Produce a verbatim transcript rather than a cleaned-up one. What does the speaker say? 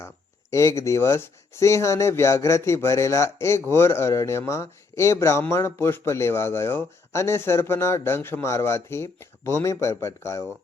એક દિવસ સિંહ અને વ્યાઘ્રથી ભરેલા એ ઘોર અરણ્યમાં એ બ્રાહ્મણ પુષ્પ લેવા ગયો અને સર્પના ડંખ મારવાથી ભૂમિ પર પટકાયો.